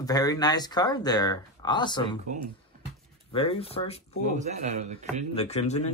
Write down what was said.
Very nice card there. Awesome. Cool. Very first pull. What was that out of the Crimson? The Crimson.